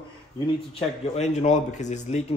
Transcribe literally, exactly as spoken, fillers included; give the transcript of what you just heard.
You need to check your engine oil because it's leaking.